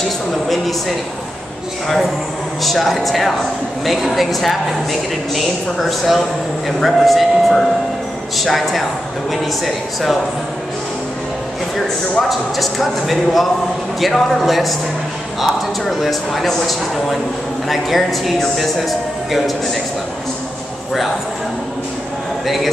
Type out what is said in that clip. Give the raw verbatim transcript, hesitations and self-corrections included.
She's from the Windy City. All right, Chi-Town, making things happen, making a name for herself and representing for Chi-Town, the Windy City. So if you're, if you're watching, just cut the video off, get on her list, opt into her list, find out what she's doing, and I guarantee your business will go to the next level. We're out. Vegas.